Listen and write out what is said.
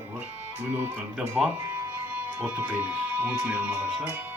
Var. Bunu da unutmayalım. Bir de Van otlu peynir. Unutmayalım arkadaşlar.